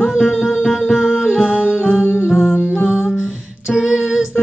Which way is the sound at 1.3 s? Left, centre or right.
Right.